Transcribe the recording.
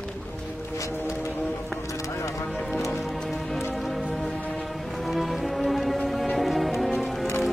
(no speech)